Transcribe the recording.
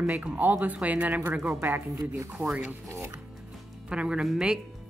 Make them all this way, and then I'm going to go back and do the accordion fold. But I'm going to make